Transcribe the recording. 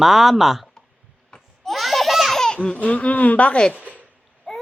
Mama. Bakit?